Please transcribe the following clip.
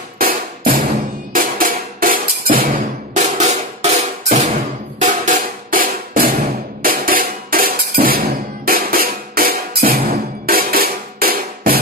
(no speech)